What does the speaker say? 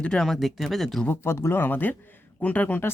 দুটো আমাকে দেখতে হবে যে ধ্রুবক পদগুলো আমাদের কোনটার কোনটার।